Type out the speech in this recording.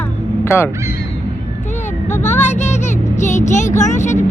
কার? বাবা, যে ঘরের সাথে।